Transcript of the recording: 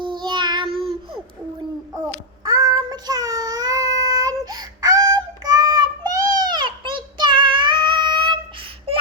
ยม อุ่นอกอ้อมแขน อ้อมกอดแม่ติการ